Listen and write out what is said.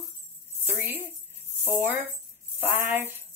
3, 4, 5.